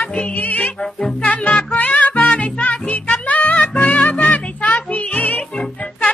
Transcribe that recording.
Kallaa koyaa baala isaati, kallaa koyaa baala isaati.